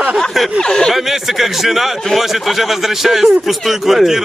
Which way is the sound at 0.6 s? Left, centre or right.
Centre.